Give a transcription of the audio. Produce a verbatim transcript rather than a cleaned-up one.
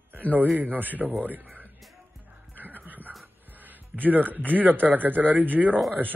Noi non si lavori. Gira, giratela che te la rigiro e.